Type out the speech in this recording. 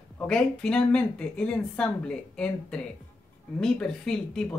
¿Ok? Finalmente, el ensamble entre mi perfil tipo